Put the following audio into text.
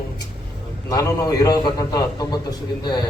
ನಾನು ಹೀರೋ ಆಗ್ಬೇಕಂತ 19 ವರ್ಷದಿಂದ.